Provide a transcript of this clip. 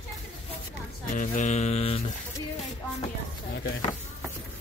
And then, okay.